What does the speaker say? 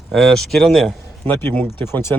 Шкіряне напівмультифункціональне.